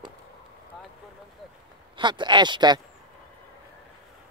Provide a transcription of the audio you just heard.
Hánykor mentek? Hát este.